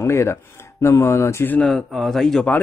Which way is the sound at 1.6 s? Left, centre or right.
Centre.